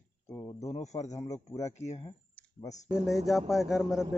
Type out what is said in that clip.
तो दोनों फ़र्ज़ हम लोग पूरा किए हैं। बस। नहीं जा पाए घर मेरा।